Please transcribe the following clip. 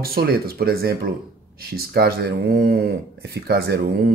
Obsoletas, por exemplo, XK01, FK01,